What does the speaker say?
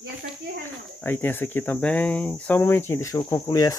E essa aqui, Raimunda? Aí tem essa aqui também. Só um momentinho, deixa eu concluir essa.